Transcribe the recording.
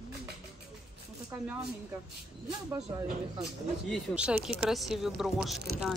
Ось така м'ягенька. Я обожаю меха. Ще які красиві брошки, глянь.